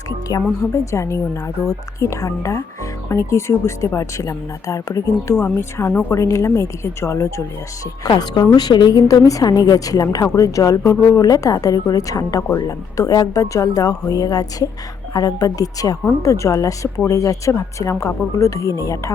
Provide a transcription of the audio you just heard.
কেমন হবে জানিও না, রোদ কি ঠান্ডা মানে কিছুই বুঝতে পারছিলাম না। তারপরে কিন্তু আমি স্নানও করে নিলাম, এদিকে জলও চলে আসছে। কাজকর্ম সেরেই কিন্তু আমি স্নানে গেছিলাম, ঠাকুরের জল ভরবো বলে তাড়াতাড়ি করে স্নানটা করলাম। তো একবার জল দেওয়া হয়ে গেছে, আর একবার দিচ্ছে এখন। তো জল আসছে, পড়ে যাচ্ছে, ভাবছিলাম কাপড়গুলো ধুয়ে নেই। আর